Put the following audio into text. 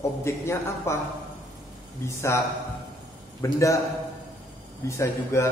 Objeknya apa? Bisa benda, bisa juga.